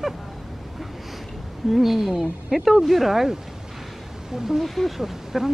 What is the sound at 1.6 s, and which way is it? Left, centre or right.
Speech, centre.